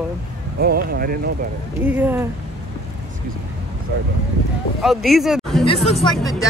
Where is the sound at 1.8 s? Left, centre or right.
Centre.